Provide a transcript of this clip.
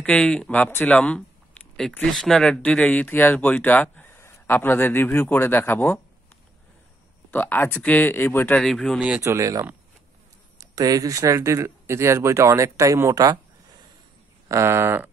থেকেই ভাবছিলাম এই কৃষ্ণা রেড্ডির এই ইতিহাস বইটা আপনাদের রিভিউ করে দেখাবো। তো আজকে এই বইটা রিভিউ নিয়ে চলে এলাম। তো এই কৃষ্ণা রেড্ডির ইতিহাস বইটা অনেকটাই মোটা।